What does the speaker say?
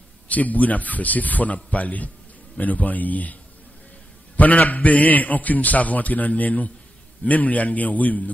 Se bri n ap fè, se fò n ap pale, men nou pa anyen. Pandan n ap benyen, on kim savon antre nan nen nou, menm lè a n gen rim.